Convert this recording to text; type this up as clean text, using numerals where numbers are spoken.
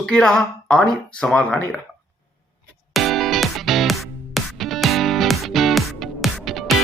सुखी राहा आणि समाधानी राहा.